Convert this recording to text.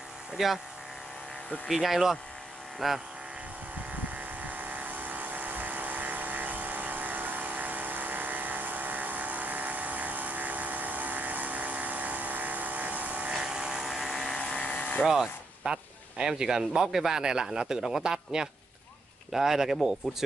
Thấy chưa? Cực kỳ nhanh luôn. Nào. Rồi, tắt. Em chỉ cần bóp cái van này lại nó tự động nó tắt nha. Đây là cái bộ phun sương.